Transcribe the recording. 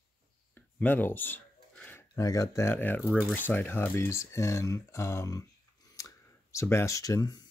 Metals. And I got that at Riverside Hobbies in Sebastian.